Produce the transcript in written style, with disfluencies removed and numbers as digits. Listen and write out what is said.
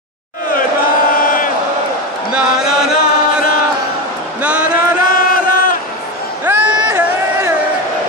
Goodbye. Na na na na na na na na. Hey, hey, hey.